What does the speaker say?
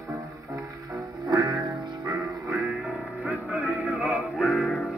Whispering,